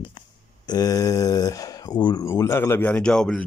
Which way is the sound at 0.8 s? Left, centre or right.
Left.